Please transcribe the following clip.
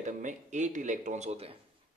Atom में 8 electrons होते हैं।